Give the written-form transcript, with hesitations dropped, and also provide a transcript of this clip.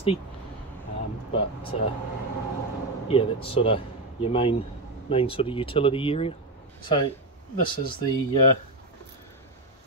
But yeah, that's sort of your main sort of utility area. So this is the